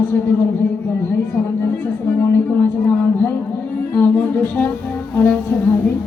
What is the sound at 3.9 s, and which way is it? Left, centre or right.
Speech, left.